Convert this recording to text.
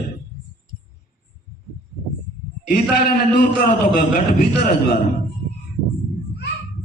ઈતાળાને દૂર કરો તો ઘટ ભીતર જ વારું.